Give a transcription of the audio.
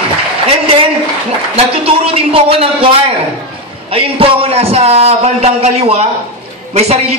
And then, nagtuturo din po ako ng choir. Ayun po ako nasa bandang kaliwa. May sarili